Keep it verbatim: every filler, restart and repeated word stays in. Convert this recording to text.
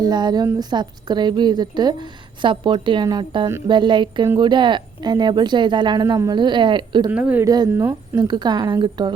എല്ലാവരും ഒന്ന് സബ്സ്ക്രൈബ് ചെയ്തിട്ട് സപ്പോർട്ട് ചെയ്യണം കേട്ടോ. ബെല്ലൈക്കൺ കൂടി എനേബിൾ ചെയ്താലാണ് നമ്മൾ ഇടുന്ന വീഡിയോ എന്നും നിങ്ങൾക്ക് കാണാൻ കിട്ടുള്ളൂ.